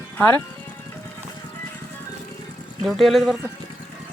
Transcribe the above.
ಹಾಂ ರೀ, ಡ್ಯೂಟಿ ಎಲ್ಲಿದ್ದು ಬರ್ತದೆ?